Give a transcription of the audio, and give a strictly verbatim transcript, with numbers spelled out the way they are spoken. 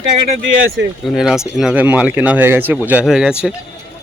টাকাটা দিয়ে আছে। এখন এনাদের মাল কেনা হয়ে গেছে, বোঝা হয়ে গেছে।